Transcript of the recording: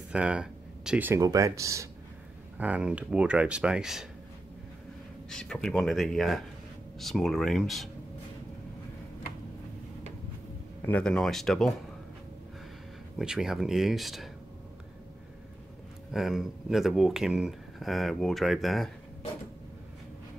Two single beds and wardrobe space. This is probably one of the smaller rooms. Another nice double, which we haven't used. Another walk-in wardrobe there.